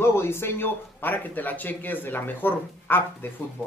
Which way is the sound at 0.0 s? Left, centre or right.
Left.